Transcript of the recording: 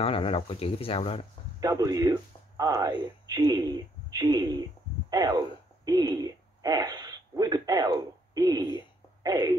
Nó là nó đọc cái chữ phía sau đó. W I G G L E S Wig L E A.